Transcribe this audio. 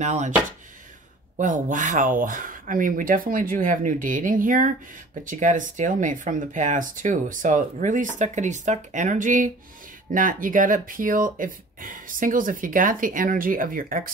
Acknowledged. Well, wow. I mean, we definitely do have new dating here, but you got a stalemate from the past too. So really stuckity stuck energy. Not, you got to peel, if singles, if you got the energy of your ex.